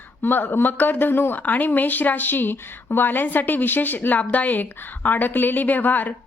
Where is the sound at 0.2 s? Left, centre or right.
Left.